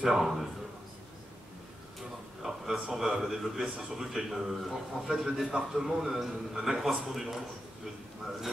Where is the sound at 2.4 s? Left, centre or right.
Centre.